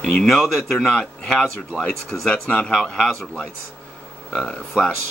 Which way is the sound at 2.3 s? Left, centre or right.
Left.